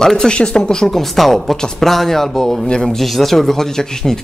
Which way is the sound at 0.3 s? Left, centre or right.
Left.